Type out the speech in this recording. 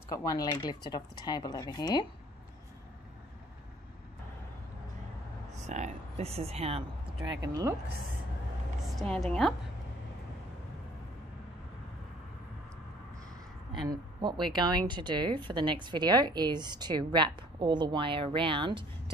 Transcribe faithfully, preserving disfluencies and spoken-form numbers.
It's got one leg lifted off the table over here. So this is how the dragon looks standing up. And what we're going to do for the next video is to wrap all the way around.